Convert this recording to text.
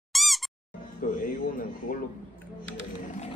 그 A5는 그걸로. 네네.